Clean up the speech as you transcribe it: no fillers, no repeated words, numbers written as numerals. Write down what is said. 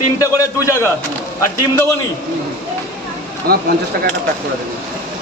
তিনটে করে দু জায়গা। আর ডিম দেবো নি? আমার 50 টাকা একটা প্যাক করে দেবেন।